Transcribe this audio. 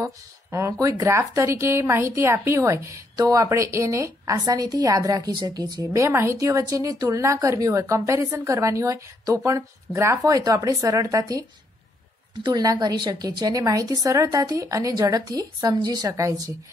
કોઈ ગ્રાફ તરીકે માહિતી આપી હોય તો આપણે એને આસાનીથી યાદ રાખી શકીએ છીએ. બે માહિતીઓ વચ્ચેની તુલના કરવી હોય, કમ્પેરિઝન કરવાની હોય તો પણ ગ્રાફ હોય તો આપણે સરળતાથી તુલના કરી શકીએ છીએ અને માહિતી સરળતાથી અને ઝડપથી સમજી શકાય છે.